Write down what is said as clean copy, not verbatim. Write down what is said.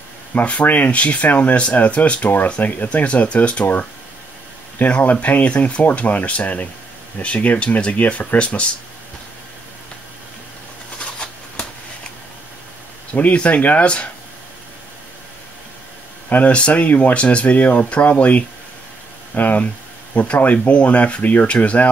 My friend, she found this at a thrift store. I think it's at a thrift store. Didn't hardly pay anything for it, to my understanding. And she gave it to me as a gift for Christmas. So what do you think, guys? I know some of you watching this video are probably were probably born after the year 2000.